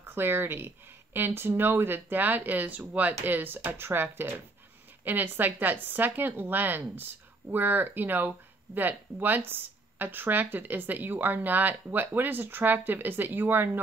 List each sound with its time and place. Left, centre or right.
0.0 s speech: right